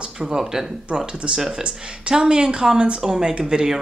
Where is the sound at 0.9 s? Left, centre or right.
Right.